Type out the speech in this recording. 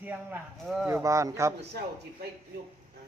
เที่ยงนะเออ อยู่บ้านครับ มื้อเช้าที่ไปยก